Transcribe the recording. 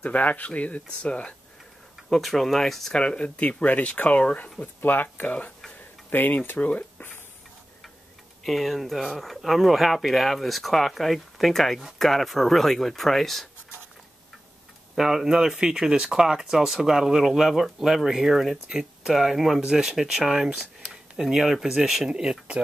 Actually, it's looks real nice. It's got a deep reddish color with black veining through it. And I'm real happy to have this clock. I think I got it for a really good price. Now, another feature of this clock, it's also got a little lever here, and it in one position it chimes, in the other position it